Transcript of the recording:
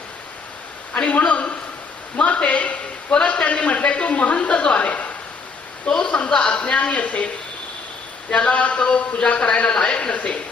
आणि म्हणून मग ते परत त्यांनी म्हटले, तो महंत जो आहे तो समजा अज्ञानी असेल, त्याला तो पूजा करायला लायक नसेल.